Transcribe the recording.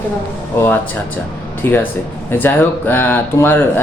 ও আচ্ছা আচ্ছা, ঠিক আছে। যাই হোক, তোমার।